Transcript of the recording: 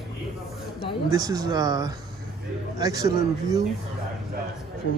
This is an excellent view from